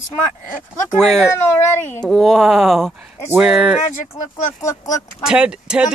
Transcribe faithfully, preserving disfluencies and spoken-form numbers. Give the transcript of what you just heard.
Smart. Look what I've done already. Wow. It's Where magic. Look, look, look, look. Ted, Ted.